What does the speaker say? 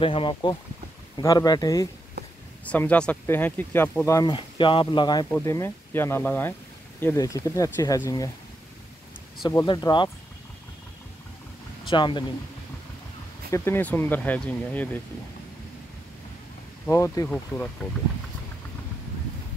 हम आपको घर बैठे ही समझा सकते हैं कि क्या पौधा में क्या आप लगाएं, पौधे में क्या ना लगाएं। ये देखिए कितनी अच्छी हैजिंग है, इसे बोलते हैं ड्राफ्ट चांदनी। कितनी सुंदर हैजिंग है, ये देखिए बहुत ही खूबसूरत पौधे।